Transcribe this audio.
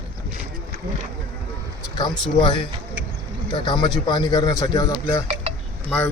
काम सुरू आहे. त्या कामाची पाहणी करण्यासाठी आज आपल्या.